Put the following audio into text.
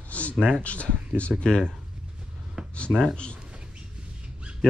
Snatched. Dice que snatched.